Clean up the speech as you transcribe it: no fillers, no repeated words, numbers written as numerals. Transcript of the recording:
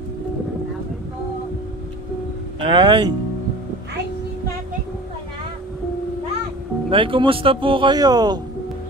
Ay! Ay, si tatay ko pala. Dad! Nay, kumusta po kayo?